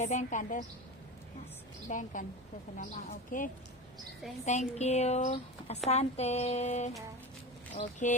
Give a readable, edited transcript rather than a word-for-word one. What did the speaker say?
แบ่งกันเด้อแบ่งกันเพื่อขนมอ่ะโอเค Thank you. Asante. โอเค.